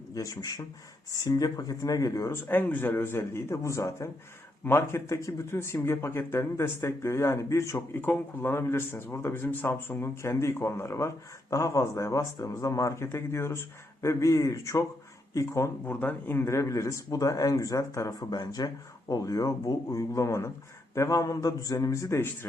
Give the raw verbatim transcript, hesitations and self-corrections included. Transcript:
Geçmişim. Simge paketine geliyoruz. En güzel özelliği de bu zaten. Marketteki bütün simge paketlerini destekliyor. Yani birçok ikon kullanabilirsiniz. Burada bizim Samsung'un kendi ikonları var. Daha fazlaya bastığımızda markete gidiyoruz ve birçok ikon buradan indirebiliriz. Bu da en güzel tarafı bence oluyor bu uygulamanın. Devamında düzenimizi değiştirelim.